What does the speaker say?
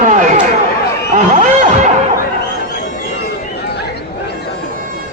ఆహా!